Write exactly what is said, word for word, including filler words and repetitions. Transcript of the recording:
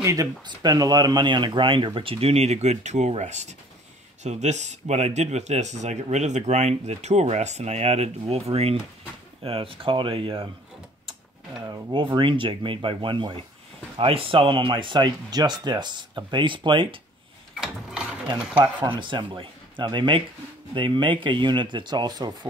Need to spend a lot of money on a grinder, but you do need a good tool rest. So this, what I did with this is I got rid of the grind, the tool rest, and I added Wolverine. Uh, it's called a uh, uh, Wolverine jig made by One Way. I sell them on my site, just this, a base plate and the platform assembly. Now they make they make a unit that's also for